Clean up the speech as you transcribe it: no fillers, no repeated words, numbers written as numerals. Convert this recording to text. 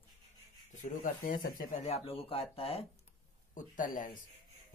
तो शुरू करते हैं। सबसे पहले आप लोगों का आता है उत्तल लेंस।